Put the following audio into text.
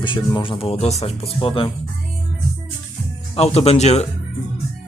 By się można było dostać pod spodem. Auto będzie.